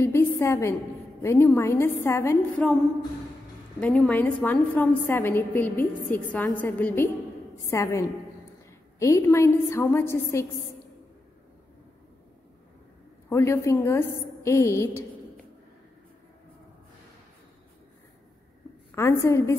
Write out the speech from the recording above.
Will be 7. When you minus 1 from 7, it will be 6. So answer will be 7. 8 minus how much is 6? Hold your fingers. 8. Answer will be